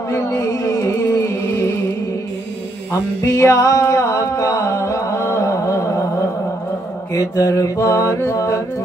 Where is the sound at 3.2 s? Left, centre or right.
Left.